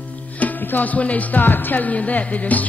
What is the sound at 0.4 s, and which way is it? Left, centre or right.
Music, left.